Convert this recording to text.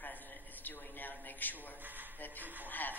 President is doing now to make sure that people have